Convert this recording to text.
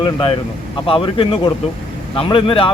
ഉണ്ടായിരുന്നു. അപ്പോൾ അവർക്ക് ഇന്ന് കൊടുത്തു. നമ്മളിന്ന് രാവിലെ.